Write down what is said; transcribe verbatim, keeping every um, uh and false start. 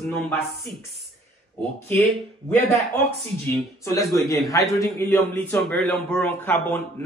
Number six. Okay, whereby oxygen, so let's go again, hydrogen, helium, lithium, beryllium, boron, carbon,